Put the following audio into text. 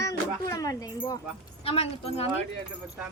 கொடுத்து விட மாட்டேன் போ. ஆமா, இங்க தொங்காம.